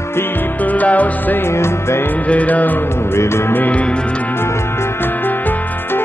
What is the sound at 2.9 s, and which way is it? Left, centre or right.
Music, left.